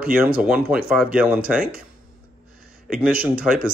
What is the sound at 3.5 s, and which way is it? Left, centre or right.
Speech, centre.